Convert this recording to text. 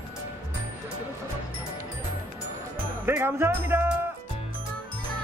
네, 감사합니다.